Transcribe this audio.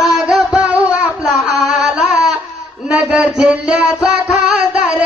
ग भाऊ आपला आला, नगर जिल्ह्याचा खासदार.